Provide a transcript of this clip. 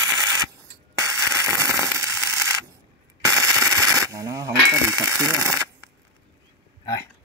Là nó không có bị sụp xuống. Rồi.